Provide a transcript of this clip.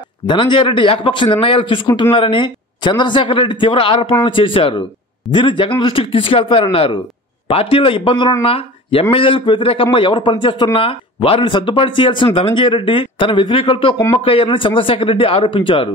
ధనంజయ రెడ్డి ఏకపక్ష నిర్ణయాలు తీసుకుంటున్నారని చంద్రశేఖర్ రెడ్డి తీవ్ర ఆరోపణలు చేశారు. దీన్ని జగన్ దృష్టికి తీసుకెళ్తారన్నారు. పార్టీలో ఇబ్బందులున్నా, ఎమ్మెల్యేలకు వ్యతిరేకంగా ఎవరు పనిచేస్తున్నా వారిని సర్దుబాటు చేయాల్సిన ధనంజయ రెడ్డి తన వ్యతిరేకులతో కుమ్మక్కయ్యారని చంద్రశేఖర్ రెడ్డి ఆరోపించారు.